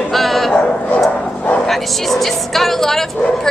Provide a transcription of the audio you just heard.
She's just got a lot of